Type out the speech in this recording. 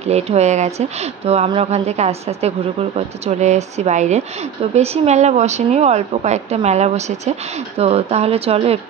Late হয়ে গেছে। তো আমরা ওখান থেকে আস্তে আস্তে ঘুরে ঘুরে করতে চলে এসেছি বাইরে। তো বেশি মেলা বসেনি, অল্প কয়েকটা মেলা বসেছে। তো তাহলে চলো।